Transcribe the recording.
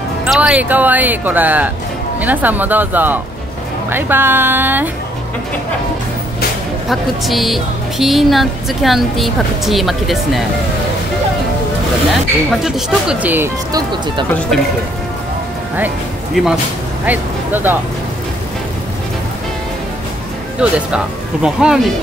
かわいいかわいい、これ。皆さんもどうぞ。バイバイ。パクチー、ピーナッツキャンディーパクチー巻きですね。これね。まあちょっと一口一口食べかじってみて。はい。いきます。はい、どうぞ。どうですか？この歯に。